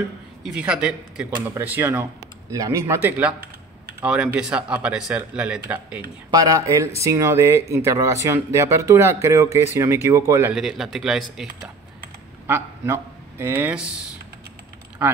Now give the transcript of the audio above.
Y fíjate que cuando presiono la misma tecla, ahora empieza a aparecer la letra ñ. Para el signo de interrogación de apertura, creo que si no me equivoco la tecla es esta. Ah, no, es... Ah,